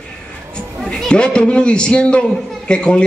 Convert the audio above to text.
Yo termino diciendo que con